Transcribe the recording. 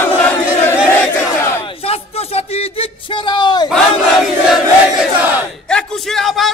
স্বাস্থ্য সাথী দিচ্ছে রায়। 21শে আবার।